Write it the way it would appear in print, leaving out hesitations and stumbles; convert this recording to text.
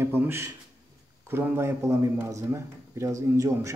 Yapılmış. Kromdan yapılan bir malzeme. Biraz ince olmuş.